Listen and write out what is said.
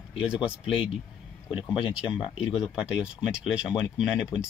Iweze kuwa sprayed kwenye combustion chamber ili kuweza kupata hiyo stoichiometric ratio ambayo ni 14.